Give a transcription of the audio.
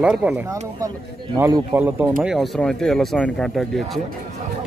ఆరు పళ్ళ? నాలుగు పళ్ళతో ఉన్నాయి. అవసరం అయితే ఎల్లస్వామిని కాంటాక్ట్ చేయొచ్చు.